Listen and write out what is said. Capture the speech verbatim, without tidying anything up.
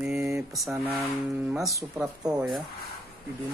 Ini pesanan Mas Suprapto ya. Di.